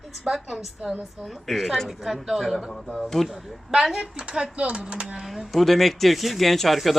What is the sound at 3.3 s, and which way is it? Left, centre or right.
Speech, centre.